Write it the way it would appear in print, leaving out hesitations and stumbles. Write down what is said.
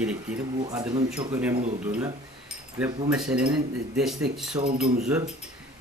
Gerektiğini, bu adımın çok önemli olduğunu ve bu meselenin destekçisi olduğumuzu.